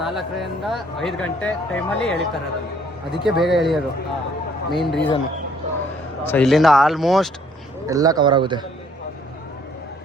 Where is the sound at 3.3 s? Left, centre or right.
Centre.